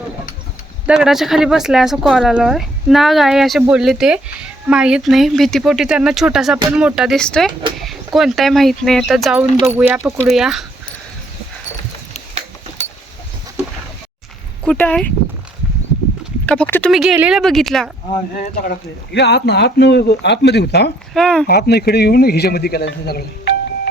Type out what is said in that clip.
दगडाच्या खाली बसलाय असं कॉल आला आहे. नाग आहे असे बोलले ते, माहीत नाही. भीतीपोटी त्यांना छोटासा पण मोठा दिसतोय, कोणताही माहीत नाही. आता जाऊन बघूया, पकडूया. कुठं आहे का? फक्त तुम्ही गेलेला बघितला? हा, हे दगडाखाली. हे आत ना, आतमध्ये होता. हां. आत इकडे येऊन ह्याच्यामध्ये गेला दगडा.